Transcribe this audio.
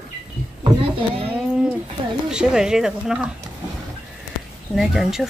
Sẽ phải ra được nó. Nè chọn chút.